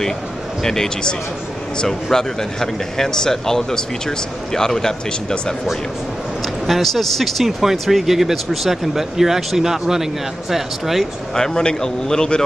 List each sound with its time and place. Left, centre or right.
0.7 s speech: centre
6.6 s speech: centre
11.3 s speech: centre